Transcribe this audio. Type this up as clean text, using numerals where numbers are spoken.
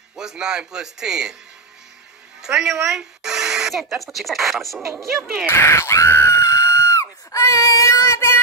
What's 9 plus 10? 21. That's what you said. Promise. Thank you, Peter.